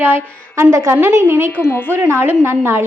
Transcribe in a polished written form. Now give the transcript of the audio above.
அந்த கண்ணனை நினைக்கும் ஒவ்வொரு நாளும் நன்னாளே.